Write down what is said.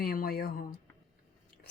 Його.